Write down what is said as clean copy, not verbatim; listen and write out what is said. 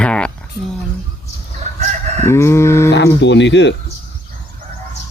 5 แม่น สามตัวนี้คือ